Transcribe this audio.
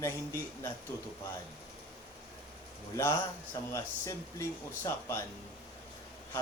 Na hindi natutupad. Mula sa mga simpleng usapan.